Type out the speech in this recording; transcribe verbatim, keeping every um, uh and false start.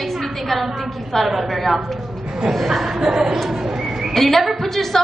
Makes me think I don't think you thought about it very often. And you never put yourself.